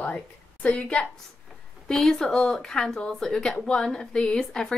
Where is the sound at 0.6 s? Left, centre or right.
Left.